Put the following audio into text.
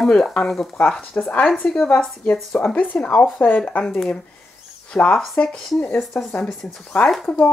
Angebracht. Das Einzige, was jetzt so ein bisschen auffällt an dem Schlafsäckchen, ist, dass es ein bisschen zu breit geworden.